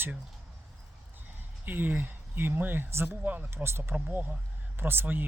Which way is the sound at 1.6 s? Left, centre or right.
Right.